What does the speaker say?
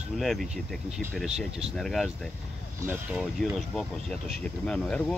Δουλεύει και η τεχνική υπηρεσία και συνεργάζεται με τον κύριο Σμπόκος για το συγκεκριμένο έργο.